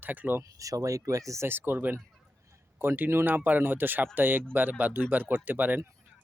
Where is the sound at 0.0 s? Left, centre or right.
Right.